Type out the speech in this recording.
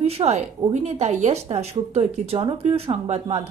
বিষয়ে অভিনেতা যশ দাশগুপ্ত একটি জনপ্রিয় সংবাদ মাধ্যম।